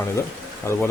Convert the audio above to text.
അതുപോലെ.